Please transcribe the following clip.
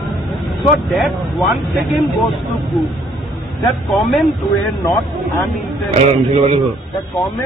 So that once again goes to prove that comments were not unintentional. The comment.